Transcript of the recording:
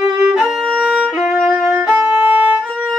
(no speech)